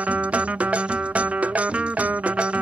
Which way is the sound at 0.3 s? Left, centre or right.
Right.